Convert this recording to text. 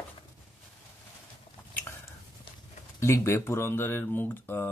লিখবে পুরন্দরের মুখ।